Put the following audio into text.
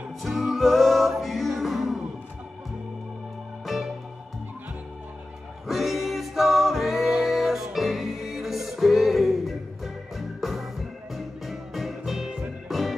To love you. Please don't ask me to stay.